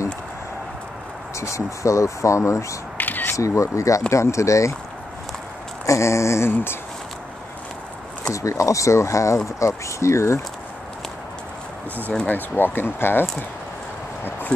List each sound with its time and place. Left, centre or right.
1.3 s speech: left
3.0 s single-lens reflex camera: left
3.3 s speech: left
5.9 s speech: left
6.5 s speech: left
8.2 s speech: left
12.3 s speech: left